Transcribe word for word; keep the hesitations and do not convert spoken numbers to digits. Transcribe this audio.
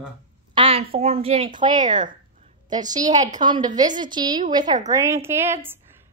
I informed Jenny Claire that she had come to visit you with her grandkids.